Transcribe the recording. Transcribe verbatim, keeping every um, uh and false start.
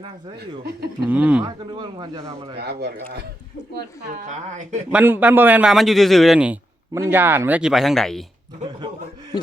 นั่งเฉยอยู่ อืม ก็นึกว่าลุงพันธุ์จะทำอะไร ขาปวดขา ปวดขา มันมันบ่แม่นว่ามันอยู่ซื่อๆเด้อนี่ มันย่านมันจะกี่ไปทางใด